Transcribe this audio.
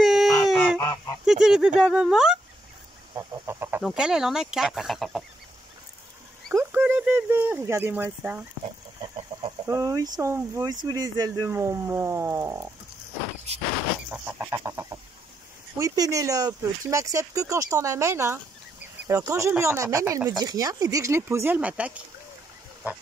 C'était les bébés à maman? Donc elle, elle en a 4. Coucou les bébés, regardez-moi ça. Oh, ils sont beaux sous les ailes de maman. Oui, Pénélope, tu m'acceptes que quand je t'en amène, hein. Alors quand je lui en amène, elle me dit rien et dès que je l'ai posée, elle m'attaque.